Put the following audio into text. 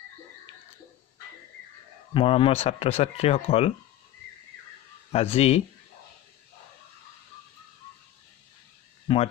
মৰমৰ ছাত্ৰ ছাত্ৰীসকল, আজি মই।